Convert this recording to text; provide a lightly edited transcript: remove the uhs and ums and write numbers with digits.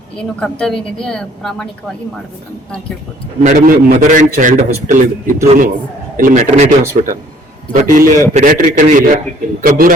ಏನು ಕರ್ತವ್ಯ ಏನಿದೆ ಪ್ರಾಮಾಣಿಕವಾಗಿ ಮಾಡಬೇಕಂತ ನಾನು ಕೇಳ್ಕೊಳ್ತೀನಿ. Madam, mother and child hospital ಇದ್ರೂ ಇಲ್ಲಿ maternity hospital, but ಇಲ್ಲಿ ಪೆಡಿಯಾಟ್ರಿಕ್ ಇಲ್ಲ. ಕಬ್ಬೂರ್.